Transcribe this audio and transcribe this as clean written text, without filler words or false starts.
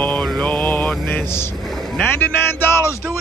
Lordness. $99, do